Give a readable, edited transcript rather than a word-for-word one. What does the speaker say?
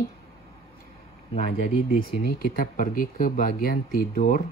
Nah, jadi di sini kita pergi ke bagian tidur.